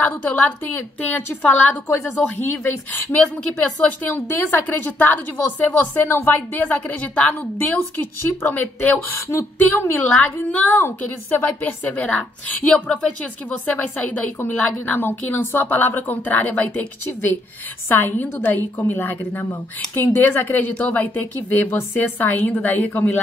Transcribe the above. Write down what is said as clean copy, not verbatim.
Do teu lado tenha te falado coisas horríveis, mesmo que pessoas tenham desacreditado de você, você não vai desacreditar no Deus que te prometeu, no teu milagre. Não, querido, você vai perseverar. E eu profetizo que você vai sair daí com milagre na mão. Quem lançou a palavra contrária vai ter que te ver saindo daí com milagre na mão. Quem desacreditou vai ter que ver você saindo daí com milagre.